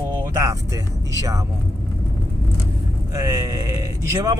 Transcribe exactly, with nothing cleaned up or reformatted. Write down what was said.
d'arte, diciamo. Eh, dicevamo.